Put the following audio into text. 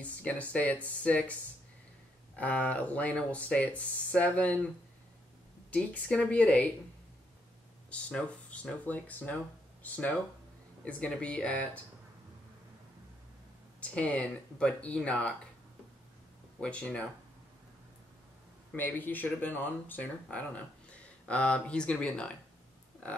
He's going to stay at 6. Elena will stay at 7. Deke's going to be at 8. Snowflake is going to be at 10, but Enoch, which, you know, maybe he should have been on sooner. I don't know. He's going to be at 9.